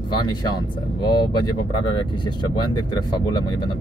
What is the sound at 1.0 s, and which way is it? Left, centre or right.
Speech, centre.